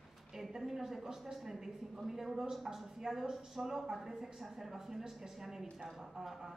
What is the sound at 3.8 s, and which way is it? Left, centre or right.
A woman's voice, centre.